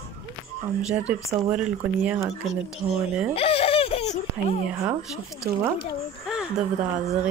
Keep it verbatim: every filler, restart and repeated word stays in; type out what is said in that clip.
عم جرب صور لكم إياها، كنت هون، هيها شفتوها، ضفدعة صغيرة.